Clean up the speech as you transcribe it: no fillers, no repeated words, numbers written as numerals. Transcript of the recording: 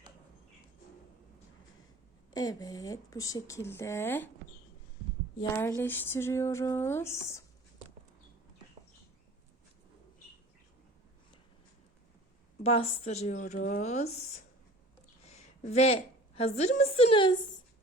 Evet, bu şekilde yerleştiriyoruz. Bastırıyoruz. Ve hazır mısınız?